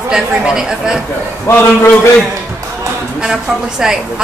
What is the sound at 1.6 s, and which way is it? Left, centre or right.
Speech, left.